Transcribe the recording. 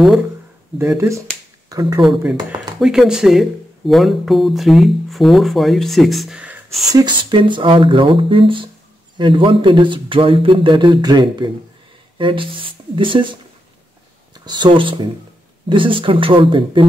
4, that is control pin. We can say 1, 2, 3, 4, 5, 6. 6 pins are ground pins and 1 pin is drive pin, that is drain pin. And this is source pin. This is control pin, pin.